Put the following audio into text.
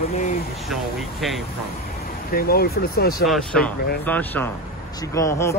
I mean? He's showing where he came from. Came all the way from the Sunshine State, man. Sunshine. She going home.